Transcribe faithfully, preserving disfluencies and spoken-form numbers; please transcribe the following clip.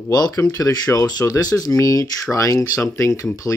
Welcome to the show. So this is me trying something completely.